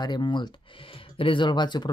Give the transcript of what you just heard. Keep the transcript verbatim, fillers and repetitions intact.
Mult. Rezolvați o